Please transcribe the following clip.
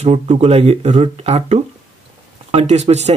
Root 2 को लागि root R2, अनि त्यसपछि चाहिँ।